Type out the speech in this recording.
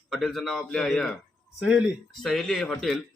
हॉटेलचं नाव आपल्या या सहेली. सहेली हॉटेल.